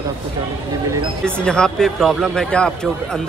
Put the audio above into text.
आपको जाने के लिए मिलेगा। इस यहाँ पे प्रॉब्लम है क्या, आप जो अंदर।